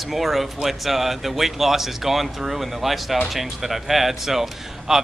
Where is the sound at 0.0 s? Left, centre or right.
Centre.